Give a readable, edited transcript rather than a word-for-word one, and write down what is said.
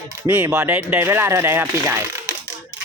มีบ่ ได้เวลาเท่าใดครับปีกาย